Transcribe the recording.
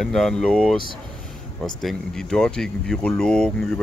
Ländern los? Was denken die dortigen Virologen über